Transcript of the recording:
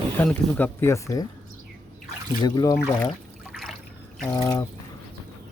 এখানে কিছু গাপ্পি আছে যেগুলো আমরা।